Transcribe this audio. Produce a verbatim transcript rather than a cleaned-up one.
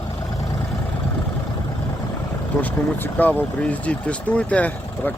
Тож, кому цікаво, приїздіть, тестуйте.